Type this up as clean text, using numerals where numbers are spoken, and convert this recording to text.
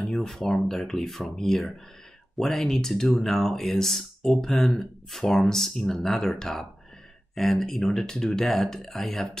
New form directly from here. What I need to do now is open forms in another tab. And in order to do that, I have